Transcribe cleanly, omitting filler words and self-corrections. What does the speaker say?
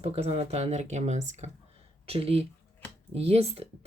Pokazana ta energia męska, czyli jest.